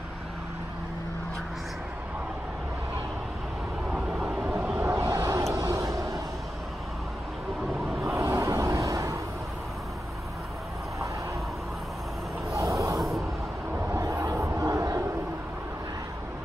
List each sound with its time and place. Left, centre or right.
3.9 s vehicle: centre
4.9 s vehicle: right
8.2 s vehicle: right
12.5 s a sound: right
14.1 s crowd: right